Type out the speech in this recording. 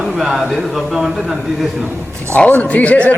అదేదో స్వప్నం అంటే దాన్ని తీసేసినాం. అవును, తీసేసే.